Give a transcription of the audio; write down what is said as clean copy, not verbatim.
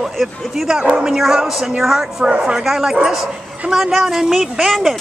If you got room in your house and your heart for a guy like this, come on down and meet Bandit.